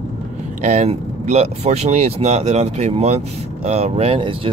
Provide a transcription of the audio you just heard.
And fortunately, it's not they don't have to pay month rent. It's just